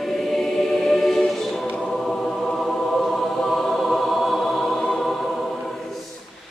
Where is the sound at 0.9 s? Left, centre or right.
Centre.